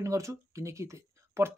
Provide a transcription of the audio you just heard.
गर्छु, किनकि।